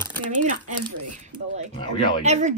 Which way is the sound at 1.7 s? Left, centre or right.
Centre.